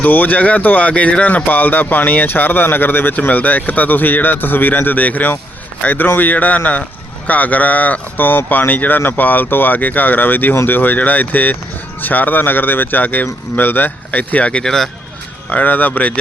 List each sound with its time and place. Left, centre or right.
0.0 s speech: left
14.5 s speech: centre
15.4 s speech: left